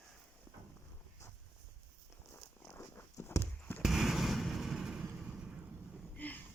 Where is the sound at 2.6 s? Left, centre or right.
Left.